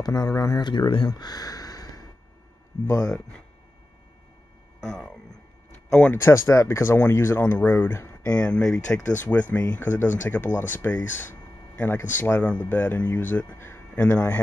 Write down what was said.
Out around here. I have to get rid of him. But I wanted to test that because I want to use it on the road and maybe take this with me because it doesn't take up a lot of space, and I can slide it under the bed and use it. And then I